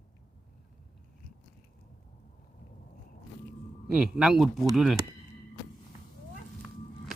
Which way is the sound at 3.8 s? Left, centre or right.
Centre.